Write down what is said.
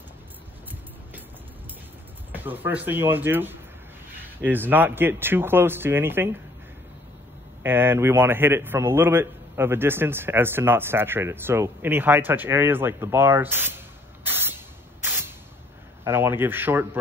So the first thing you want to do is not get too close to anything, and we want to hit it from a little bit of a distance as to not saturate it. So any high touch areas like the bars, and I want to give short